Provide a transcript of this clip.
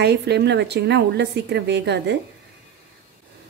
High ஃப்ளேமில் வச்சிங்கன்னா உள்ளே சீக்கிரம் வேகாது.